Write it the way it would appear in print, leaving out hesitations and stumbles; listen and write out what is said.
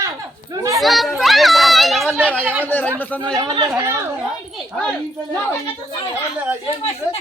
ఎవరు లేరా? ఎవరు లేరా? ఇంట్లో సొంతం ఎవరు లేరా? ఎవరు లేరా? ఇంట్లో లేరా? ఇంట్లో లేరా? ఎవరు లేరా? ఏంది ఇది?